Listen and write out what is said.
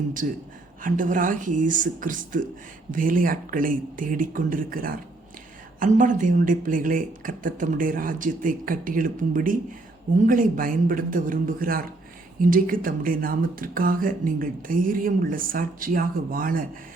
என்று ஆண்டவராகிய இயேசு கிறிஸ்து வேலையாட்களை தேடிக்கொண்டிருக்கிறார். அன்பான தேவனுடைய பிள்ளைகளே, கர்த்தர் தம்முடைய ராஜ்யத்தை கட்டியெழுப்பும்படி உங்களை பயன்படுத்த விரும்புகிறார். இன்றைக்கு தம்முடைய நாமத்திற்காக நீங்கள் தைரியம் உள்ள சாட்சியாக வாழ.